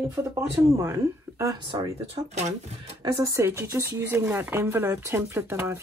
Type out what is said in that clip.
For the bottom one, sorry, the top one, as I said, you're just using that envelope template that I've